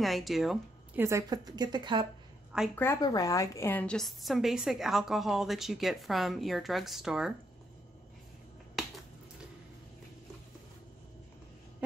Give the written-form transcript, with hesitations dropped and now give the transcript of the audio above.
I do is I get the cup, I grab a rag and just some basic alcohol that you get from your drugstore.